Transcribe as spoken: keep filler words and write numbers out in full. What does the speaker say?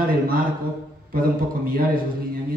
El marco, pueda un poco mirar esos lineamientos.